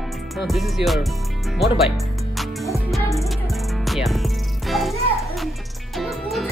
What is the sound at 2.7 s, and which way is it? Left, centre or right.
Music, centre.